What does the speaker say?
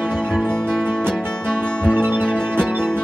(no speech)